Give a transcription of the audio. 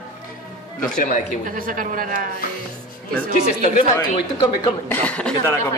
¿Qué es crema de kiwi? La salsa carbonara es queso. ¿Qué es esto? Crema de kiwi. Tú come, come. ¿Qué tal la comida?